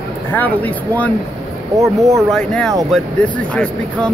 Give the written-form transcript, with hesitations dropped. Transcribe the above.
Have at least one or more right now, but this has just become